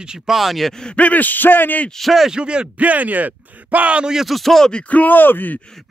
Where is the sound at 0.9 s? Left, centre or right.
Left.